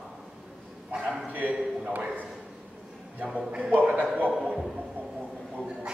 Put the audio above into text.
Mwanamke unaweza. Jambo kubwa mnatakiwa.